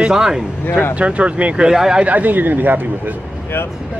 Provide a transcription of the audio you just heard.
Design. Yeah. Turn towards me and Chris. Yeah, I think you're going to be happy with it. Yep.